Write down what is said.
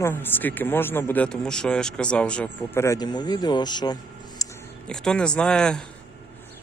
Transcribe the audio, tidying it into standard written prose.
Скільки можна буде, тому що я ж казав вже в попередньому відео, що ніхто не знає.